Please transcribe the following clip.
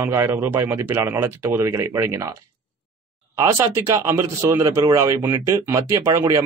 4000 ரூபாய் மதிப்பிலான நலத்திட்ட உதவிகளை வழங்கினார். ஆசாதி கா அமிர்த் சுதந்திர பெருவிழாவை முன்னிட்டு மத்திய பழங்குடி.